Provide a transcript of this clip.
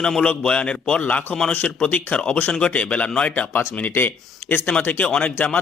মূলক বয়ানের পর লাখো মানুষের প্রতীক্ষার অবসান ঘটে বেলা 9টা 5 মিনিটে। ইজতেমা থেকে অনেক জামাত।